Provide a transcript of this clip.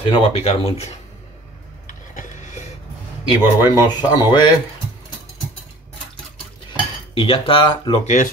Si no va a picar mucho. Y volvemos a mover. Y ya está lo que es.